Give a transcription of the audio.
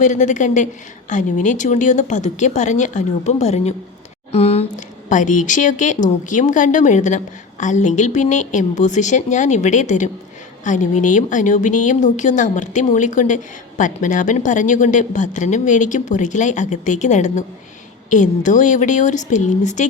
വരുന്നത് കണ്ട് അനുവിനെ ചൂണ്ടിയൊന്ന് പതുക്കെ പറഞ്ഞ് അനൂപും പറഞ്ഞു. പരീക്ഷയൊക്കെ നോക്കിയും കണ്ടും എഴുതണം, അല്ലെങ്കിൽ പിന്നെ എംപോസിഷൻ ഞാൻ ഇവിടെ തരും. അനുവിനെയും അനൂപിനെയും നോക്കിയൊന്ന് അമർത്തി മൂളിക്കൊണ്ട് പത്മനാഭൻ പറഞ്ഞുകൊണ്ട് ഭദ്രനും വേണിക്കും പുറകിലായി അകത്തേക്ക് നടന്നു. എന്തോ എവിടെയോ ഒരു സ്പെല്ലിംഗ് മിസ്റ്റേക്ക്.